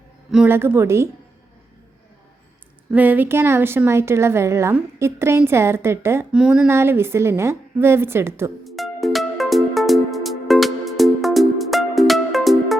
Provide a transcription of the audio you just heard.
മുളക് പൊടി, വേവിക്കാൻ ആവശ്യമായിട്ടുള്ള വെള്ളം ഇത്രയും ചേർത്തിട്ട് 3-4 വിസിലിന് വേവിച്ചെടുത്തു.